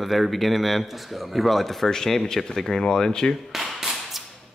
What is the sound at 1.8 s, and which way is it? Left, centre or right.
Speech, centre.